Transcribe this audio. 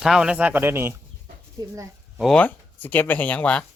ข้าวนะซะก็เดี๋ยวนี้ พิมพ์เลย โอ้ยสิเก็บไปให้หยังวะ